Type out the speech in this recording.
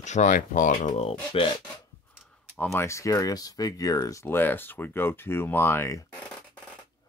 Tripod a little bit. On my scariest figures list, we go to my